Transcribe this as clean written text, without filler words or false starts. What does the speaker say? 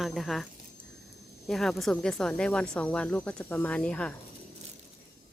นะคะ เนี่ยค่ะ ผสมเกสรได้วันสองวันลูกก็จะประมาณนี้ค่ะ